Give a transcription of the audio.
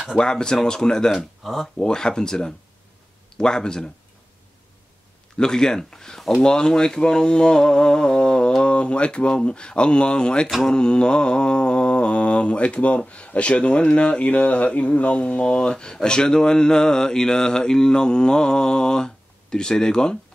What happened to the ones calling Adhan? Huh? What happened to them? What happened to them? Look again. Allahu Akbar, Allahu Akbar, Allahu Akbar, Allahu Akbar. Ashhadu an la ilaha illallah. Ashhadu an la ilaha illallah. Did you say they're gone?